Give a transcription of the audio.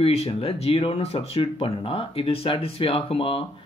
ஈக்குவேஷனில் ஜீரோன்னு சப்ஸ்டியூட் பண்ணுனா இது சாட்டிஸ்ஃபை ஆகுமா?